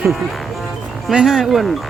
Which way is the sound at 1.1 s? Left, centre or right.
Centre.